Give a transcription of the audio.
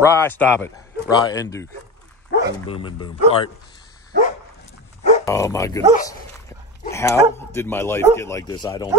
Rye, stop it. Rye and Duke. Boom, boom, and boom. All right. Oh, my goodness. How did my life get like this? I don't